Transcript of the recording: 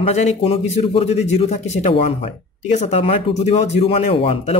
আমরা জানি কোনো কিছুর উপর যদি 0 থাকে সেটা 1 হয়, ঠিক আছে? তার মানে 2 to the power 0 মানে 1, তাহলে।